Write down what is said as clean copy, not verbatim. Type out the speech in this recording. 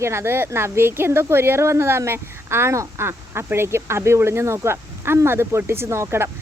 അത് നവ്യയ്ക്ക് എന്തോ കൊറിയർ വന്നതാ അമ്മേ. ആണോ? ആ. അപ്പോഴേക്കും അഭി ഒളിഞ്ഞു നോക്കുക. അമ്മ അത് പൊട്ടിച്ച് നോക്കണം.